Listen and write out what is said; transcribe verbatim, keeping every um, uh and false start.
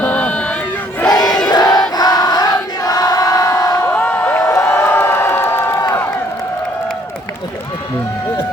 네.